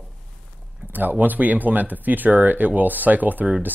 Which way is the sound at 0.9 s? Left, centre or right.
Right.